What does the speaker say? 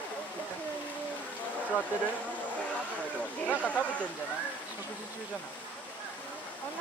座ってる？なんか食べてんじゃない？食事中じゃない？